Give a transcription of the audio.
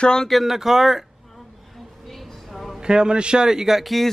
Trunk in the cart? I think so. Okay, I'm going to shut it. You got keys?